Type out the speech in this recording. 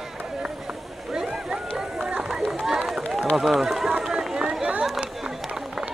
Hello, sir.